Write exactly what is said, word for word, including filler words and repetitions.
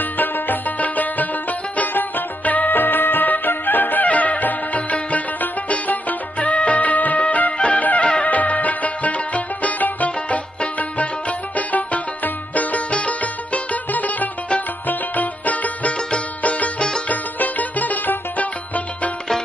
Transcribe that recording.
(no speech)